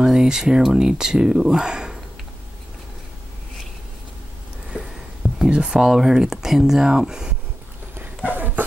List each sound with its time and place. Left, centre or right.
0.0 s speech: centre
4.6 s a sound: centre
5.9 s speech: centre
8.3 s dog: right